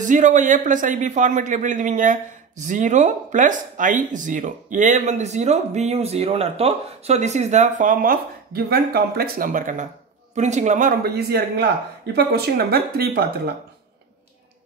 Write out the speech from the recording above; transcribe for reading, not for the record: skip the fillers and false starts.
ஜீரோவை ஏ plus IP ஃபார்மேட்டில் எப்படி எழுதுவீங்க? 0 plus I 0. ஏ வந்து 0, பியும் 0ன்னு அர்த்தம். So this is the form of given complex number கண்ணா. புரிஞ்சுங்களாமா? ரொம்ப ஈஸியாக இருக்குங்களா? இப்போ கொஸ்டின் நம்பர் 3 பார்த்துடலாம்.